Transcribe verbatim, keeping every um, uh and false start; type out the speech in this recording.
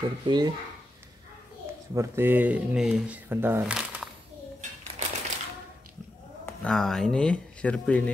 Sirpi seperti ini, sebentar. Nah, ini sirpi ini.